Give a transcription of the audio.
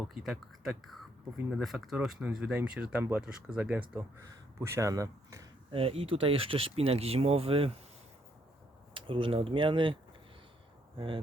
Tak powinna de facto rosnąć. Wydaje mi się, że tam była troszkę za gęsto posiana. I tutaj jeszcze szpinak zimowy. Różne odmiany.